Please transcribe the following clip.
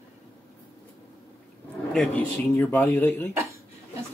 Have you seen your body lately? That's